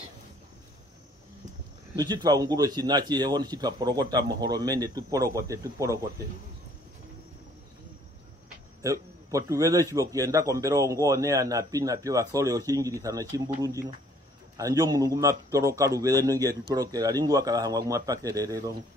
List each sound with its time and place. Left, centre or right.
2.0 s speech: centre
8.8 s a man's voice: centre